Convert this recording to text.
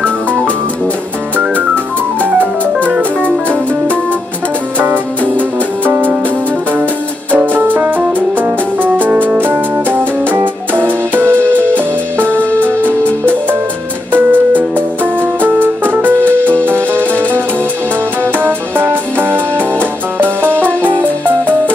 (no speech)